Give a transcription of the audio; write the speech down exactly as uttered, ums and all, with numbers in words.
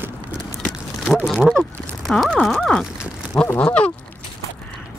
Ah.